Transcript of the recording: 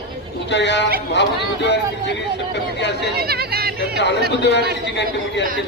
तुमच्या या महाबोधी बुद्धविहाराची सगळी कमिटी असेल, त्यानंतर आनंद बुद्धविहाराची जी काही कमिटी असेल.